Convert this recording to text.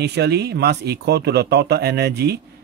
Initially must equal to the total energy.